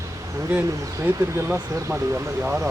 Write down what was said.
ಹಾಗೆ ನಿಮ್ಮ ಸ್ನೇಹಿತರಿಗೆಲ್ಲ ಶೇರ್ ಮಾಡಿ. ಎಲ್ಲ ಯಾರು.